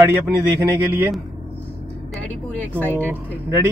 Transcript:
गाड़ी अपनी देखने के लिए। डैडी पूरे एक्साइटेड थे। डैडी।